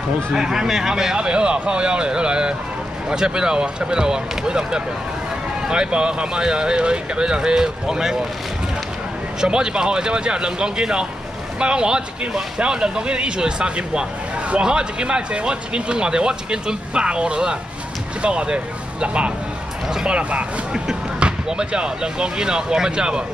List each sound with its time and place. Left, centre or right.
0.3 s speech: centre
1.1 s speech: right
9.4 s speech: centre
20.7 s speech: right